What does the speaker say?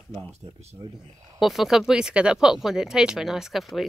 Last episode, didn't we? What, from a couple of weeks ago? That popcorn didn't taste very nice a couple of weeks.